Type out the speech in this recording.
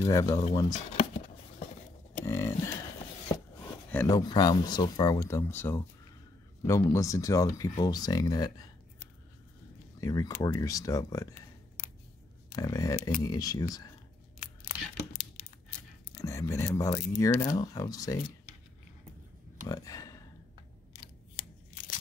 Do have the other ones and had no problems so far with them. So don't listen to all the people saying that they record your stuff, but I haven't had any issues. And I've been having about a year now, I would say. But.